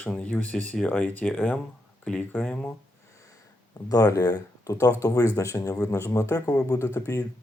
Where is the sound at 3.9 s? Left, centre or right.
Left.